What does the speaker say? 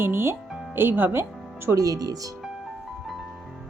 নিয়ে এইভাবে ছড়িয়ে দিয়েছি।